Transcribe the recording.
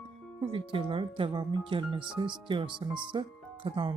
Bu videoların devamı gelmesini istiyorsanız kanalıma.